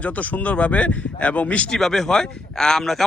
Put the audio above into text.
যত সুন্দরভাবে এবং মিষ্টিভাবে হয় আমরা।